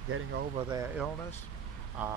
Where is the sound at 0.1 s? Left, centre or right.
Centre.